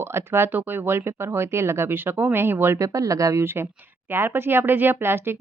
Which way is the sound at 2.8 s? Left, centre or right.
Right.